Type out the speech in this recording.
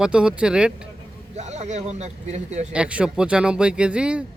কত হচ্ছে রেট? যা লাগে এখন 182 83। 195 কেজি।